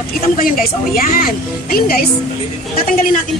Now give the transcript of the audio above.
Kita mo ba yan guys? Oh, yan. Ayun guys, tatanggalin natin.